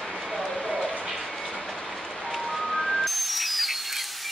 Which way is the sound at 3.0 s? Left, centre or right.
Centre.